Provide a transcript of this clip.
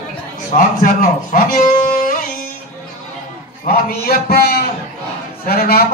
స్వామి శరణం స్వామి స్వామి అప్ప శరణం.